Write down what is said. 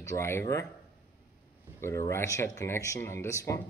Driver with a ratchet connection on this one.